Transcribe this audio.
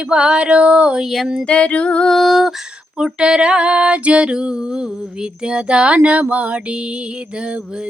ಬಾರೋ ಎಂದರು ಪುಟ್ಟರಾಜರು ವಿದ್ಯಾದಾನ ಮಾಡಿದವರು.